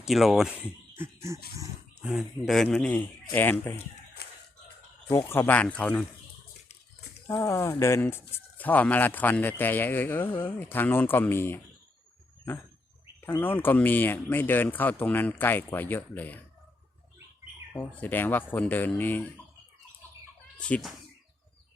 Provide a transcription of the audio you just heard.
กิโล เดินมานี่ แอมไป วกเข้าบ้านเขานู่น เดินท่อมาราธอนแต่ยายเอ้ยเอ้ยทางโน้นก็มี นะ ทางโน้นก็มีไม่เดินเข้าตรงนั้นใกล้กว่าเยอะเลย โอ้แสดงว่าคนเดินนี่ คิด